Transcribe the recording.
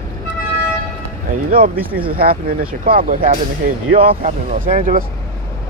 And you know, if these things is happening in Chicago, it's happening here in New York, happening in Los Angeles.